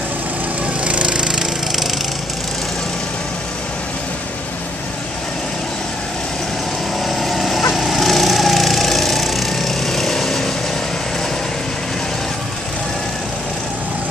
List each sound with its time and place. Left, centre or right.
0.8 s wood: right
7.1 s lawn mower: centre